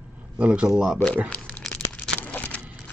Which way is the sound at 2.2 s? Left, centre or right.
Left.